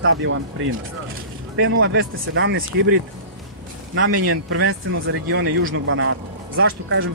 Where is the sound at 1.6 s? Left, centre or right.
Right.